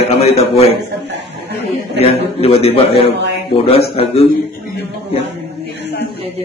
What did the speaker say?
Kamari tapoe. Ya, tiba-tiba ya bodas ageng ya.